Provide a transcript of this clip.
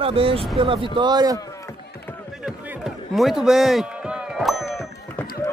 Parabéns pela vitória. Muito bem.